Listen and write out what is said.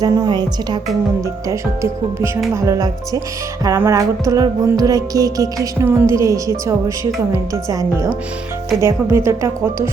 হয়েছে ঠাকুর মন্দিরটা, সত্যি খুব ভীষণ ভালো লাগছে। আর আমার আগরতলার বন্ধুরা কে কে কৃষ্ণ মন্দিরে এসেছে অবশ্যই কমেন্টে জানিও। তো দেখো ভেতরটা কত।